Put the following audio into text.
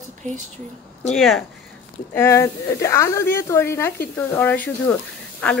It's a pastry. Yeah, এটা আলু দিয়ে তৈরি না, কিন্তু ওরা শুধু আলু।